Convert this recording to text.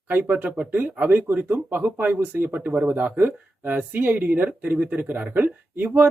கைப்பற்றப்பட்டு அவை குறித்தும் பகுப்பாய்வு செய்யப்பட்டு வருவதாக சிஐடியினர் தெரிவித்திருக்கிறார்கள். இவ்வாறு.